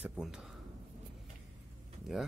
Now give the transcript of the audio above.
Este punto. ¿Ya?